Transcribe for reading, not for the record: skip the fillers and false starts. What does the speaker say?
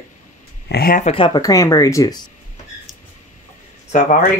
A half a cup of cranberry juice. So I've already